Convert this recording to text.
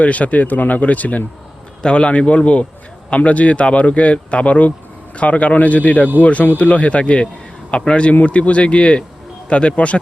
সাথে তুলনা করেছিলেন। তাহলে আমি বলবো, আমরা যদি তাবারুক খাওয়ার কারণে যদি এটা গুয়োর সমতুল্য হয়ে থাকে, আপনার যে মূর্তি পূজায় গিয়ে তাদের প্রসাদ।